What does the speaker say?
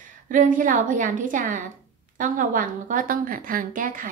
เรื่องที่เราพยายามที่จะต้องระวังแล้วก็ต้องหาทางแก้ไข